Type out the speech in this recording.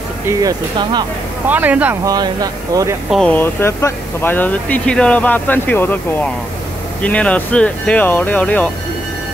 11月13号，花莲站，花莲站5点50分，首发就是第7668蒸汽火车国王。今天的是666。